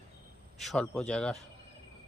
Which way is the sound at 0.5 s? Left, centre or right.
Centre.